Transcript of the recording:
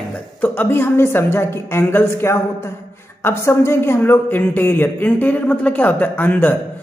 तो अभी हमने समझा कि एंगल्स क्या होता है। अब समझेंगे हम लोग इंटीरियर। इंटीरियर मतलब क्या होता है? अंदर।